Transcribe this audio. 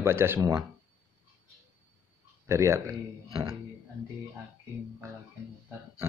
Baca semua dari atas. Anti aging collagen water.